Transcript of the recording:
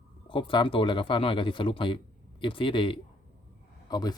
ครบสามตัวแล้วก็ฟ้าน้อยก็สิสรุปให้ FC ได้เอาไป